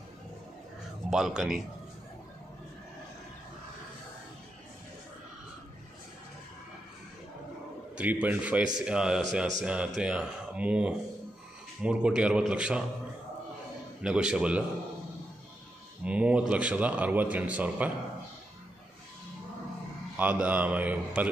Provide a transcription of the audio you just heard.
Balcony. 3.5, 3 ಕೋಟಿ 60 lakh negotiable. 30,68,000 ರೂಪಾಯಿ ಆದ ಪರ್.